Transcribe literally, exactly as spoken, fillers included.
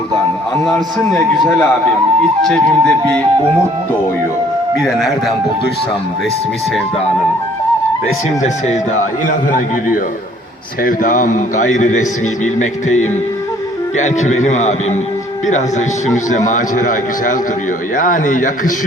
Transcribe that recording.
Buradan anlarsın ya güzel abim, iç cebimde bir umut doğuyor. Bir de nereden bulduysam resmi sevdanın. Resim de sevda inadına gülüyor. Sevdam gayri resmi bilmekteyim. Gel ki benim abim, biraz da üstümüzde macera güzel duruyor. Yani yakışıyor.